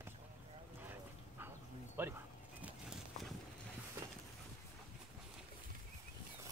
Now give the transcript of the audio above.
Buddy.